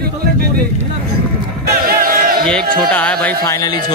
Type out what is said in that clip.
ये एक छोटा है भाई, फाइनली।